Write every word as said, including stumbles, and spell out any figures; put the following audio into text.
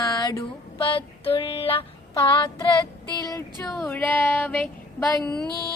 അടുപ്പത്തുള്ള പാത്രത്തിൽ ചുഴവേ ഭംഗി.